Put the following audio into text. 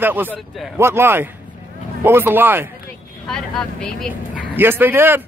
That was what lie? What was the lie? They cut up baby. Yes, they did.